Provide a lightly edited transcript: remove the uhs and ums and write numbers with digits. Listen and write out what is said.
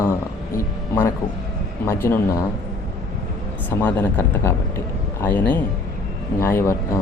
మనకు మధ్యనున్న సమాధానకర్త కాబట్టి ఆయనే.